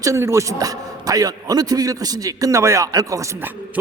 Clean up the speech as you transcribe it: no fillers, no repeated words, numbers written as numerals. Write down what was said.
이루고 있습니다. 과연 어느 팀이 이길 것인지 끝나봐야 알 것 같습니다.